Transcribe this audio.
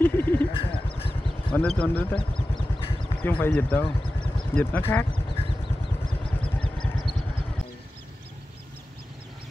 Con đít đấy. Chứ không phải dịch đâu. Dịch nó khác.